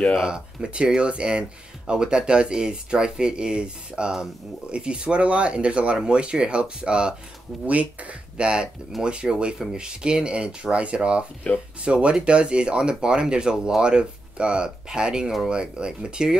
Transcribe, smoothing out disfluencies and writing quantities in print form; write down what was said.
Materials, and what that does is Dri-FIT is if you sweat a lot and there's a lot of moisture, it helps wick that moisture away from your skin and it dries it off. Yep. So what it does is on the bottom there's a lot of padding or like material.